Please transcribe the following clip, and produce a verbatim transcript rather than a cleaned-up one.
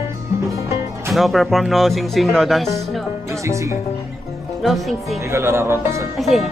No perform, no sing-sing, no dance. No. Yung sing-sing. No sing sing. Ikaw lararatasan. Yeah.